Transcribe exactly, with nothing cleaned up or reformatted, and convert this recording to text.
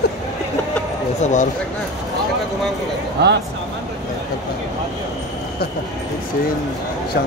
ऐसा बाहर हाँ. Şeyin.